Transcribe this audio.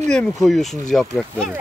Diye mi koyuyorsunuz yaprakları?